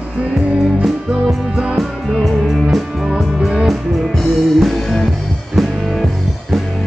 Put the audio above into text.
Sing to those I know upon their birthday.